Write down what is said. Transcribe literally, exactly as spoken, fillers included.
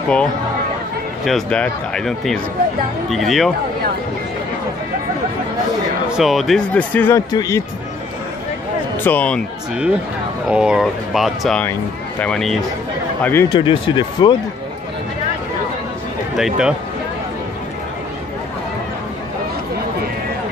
Just that, I don't think it's a big deal. So this is the season to eat zongzi or bacha in Taiwanese. I will introduce you the food later.